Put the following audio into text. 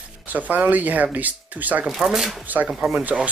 So finally, you have these two side compartments. Side compartments are